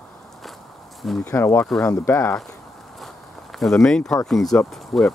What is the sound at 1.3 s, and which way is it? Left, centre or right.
Speech, left.